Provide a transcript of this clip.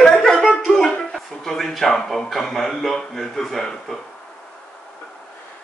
Che battuta! Su cosa inciampa un cammello nel deserto?